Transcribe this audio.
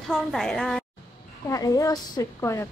湯底啦，隔離一個雪櫃入。